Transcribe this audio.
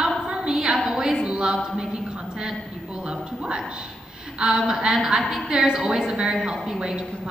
For me, I've always loved making content people love to watch. And I think there's always a very healthy way to